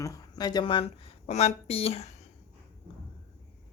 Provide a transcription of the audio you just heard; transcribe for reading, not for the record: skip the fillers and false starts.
น่าจะประมาณปี